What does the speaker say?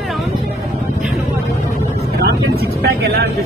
Ram Charan six pack ఎలా అనిపిస్తుంది?